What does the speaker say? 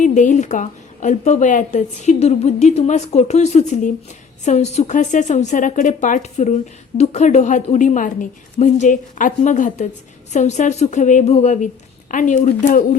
देईल का? अल्पवयातच ही दुर्बुद्धी तुम्हास कोठून सुचली? सुखाच्या संसाराकडे पाठ फिरून दुःखडोहात उडी मारणे म्हणजे आत्मघातच. संसार सुखवे भोगावीत आणि.